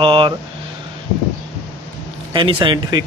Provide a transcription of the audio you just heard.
Or any scientific.